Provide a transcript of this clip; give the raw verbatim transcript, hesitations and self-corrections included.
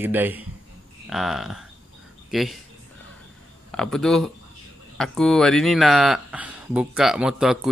Kedai. Ha. Okay. Apa tu? Aku hari ni nak buka motor aku.